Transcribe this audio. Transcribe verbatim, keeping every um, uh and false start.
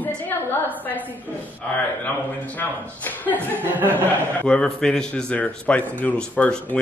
Zendaya loves spicy food. All right, then I'm gonna win the challenge. Whoever finishes their spicy noodles first wins.